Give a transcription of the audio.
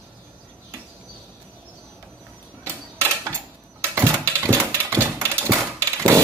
(no speech)